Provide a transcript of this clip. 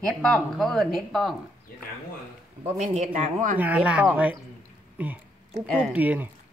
เห็ดป้อง เขาเอิ้นเห็ดป้อง เห็ดหนางัว บ่แม่นเห็ดหนางัว หญ้า เห็ดป้อง ล้างไว้ นี่ กรุบๆ ดีนี่